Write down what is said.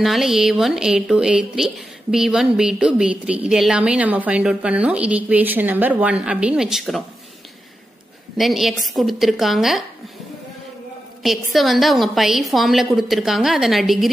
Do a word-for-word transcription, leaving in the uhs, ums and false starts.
அதனால A one A two A three B one B two B three இது எல்லாமே நம்ம ஃபைண்ட் out பண்ணணும். இது equation number one அப்படின்னு வச்சுக்கிறோம். தென் எக்ஸ் கொடுத்துருக்காங்க. எக்ஸை வந்து அவங்க பை ஃபார்ம்ல கொடுத்துருக்காங்க. அதை நான் டிகிரி.